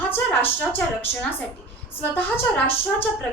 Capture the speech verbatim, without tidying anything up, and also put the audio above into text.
राष्ट्राच्या रक्षणासाठी, स्वतःच्या राष्ट्राच्या.